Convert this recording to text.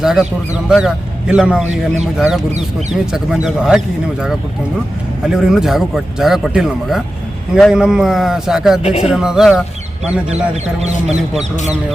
ಜಾಗ ತೋರಿಸ್ರಂದಾಗ, ಇಲ್ಲ, ನಾವು ಈಗ ನಿಮ್ಮ ಜಾಗ ಗುರುತಿಸ್ಕೋತೀವಿ, ಚಕ್ಬಂದಿ ಅದು ಹಾಕಿ ನಿಮ್ಮ ಜಾಗ ಕೊಡ್ತೀವಿ ಅಂದರು. ಅಲ್ಲಿವ್ರಿಗೆ ಇನ್ನೂ ಜಾಗ ಕೊಟ್ಟಿಲ್ಲ ನಮಗೆ. ಹಿಂಗಾಗಿ ನಮ್ಮ ಶಾಖಾ ಅಧ್ಯಕ್ಷರು ಏನದ, ಮೊನ್ನೆ ಜಿಲ್ಲಾಧಿಕಾರಿಗಳು ಒಂದು ಮನವಿ ಕೊಟ್ಟರು ನಮ್ಮ.